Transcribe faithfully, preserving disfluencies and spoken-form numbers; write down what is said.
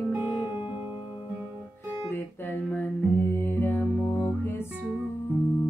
Primero, de tal manera amó Jesús.